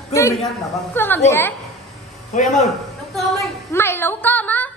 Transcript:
Cơm mình ăn bảo bằng. Khương làm gì đấy? Thôi em ơi. Nấu cơm anh. Mày nấu cơm á?